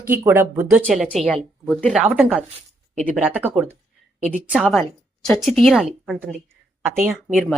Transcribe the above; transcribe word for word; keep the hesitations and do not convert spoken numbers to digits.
కూడా బుద్ధొచ్చేలా చేయాలి. బుద్ధి రావటం కాదు, ఇది బ్రతకకూడదు, ఇది చావాలి, చచ్చి తీరాలి అంటుంది. అత్తయ్య, మీరు.